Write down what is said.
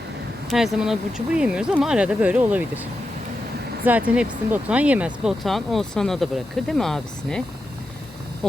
Her zaman abur cubur yemiyoruz ama arada böyle olabilir. Zaten hepsini Batuhan yemez. Batuhan Oğuzhan'a da bırakır, değil mi abisine?